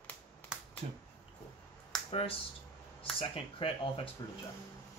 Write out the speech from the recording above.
2. Cool. First, second crit, all effects brutal check.